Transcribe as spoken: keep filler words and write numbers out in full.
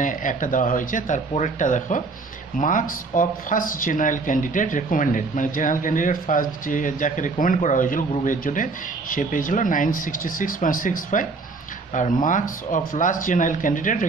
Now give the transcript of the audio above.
একটা দেওয়া হয়েছে। তারপরেরটা দেখো, marks of first general candidate recommended, মানে general candidate first যে যাকে রেকমেন্ড করা হয়েছিল গ্রুপের জন্য, সে পেয়েছিল nine sixty six point six five. R marks of last general candidate.